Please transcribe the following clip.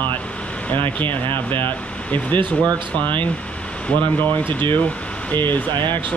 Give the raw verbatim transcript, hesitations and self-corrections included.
And I can't have that. If this works fine, what I'm going to do is I actually